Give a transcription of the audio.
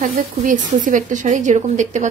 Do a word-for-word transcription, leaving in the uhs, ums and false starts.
থাকবে খুবই এক্সক্লুসিভ একটা শাড়ি, যেরকম দেখতে পাচ্ছেন।